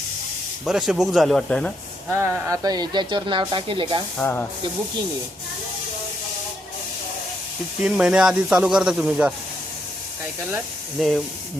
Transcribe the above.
बरेचसे बुक झाले वाटतं आहे ना? हा, आता हे ज्याच्यावर नाव टाकेले का हां हां ते बुकिंग आहे. किती 3 महिने आधी चालू करता तुम्ही जास्त? काय करणार? नाही.